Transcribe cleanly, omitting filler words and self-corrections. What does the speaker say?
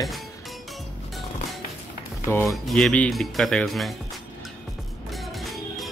तो ये भी दिक्कत है उसमें।